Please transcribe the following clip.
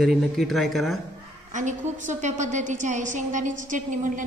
घरी नक्की ट्राय करा. आणि खूप सोप्या पद्धतीची आहे. शेंगदाण्याची चटणी म्हटलं.